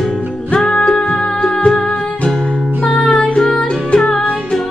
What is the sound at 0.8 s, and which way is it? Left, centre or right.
Music, centre.